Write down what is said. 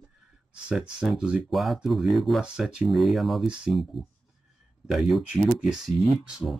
704,7695. Daí eu tiro que esse Y